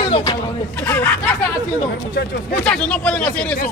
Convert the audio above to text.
Cabrones? ¿Qué están haciendo? Muchachos, no pueden hacer eso.